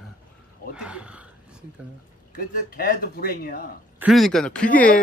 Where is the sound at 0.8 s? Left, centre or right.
Centre.